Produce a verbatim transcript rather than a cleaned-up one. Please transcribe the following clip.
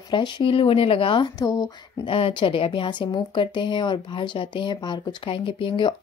Fresh feel होने लगा। तो चले अब यहाँ से मूव करते हैं और बाहर जाते हैं, बाहर कुछ खाएंगे पियेंगे।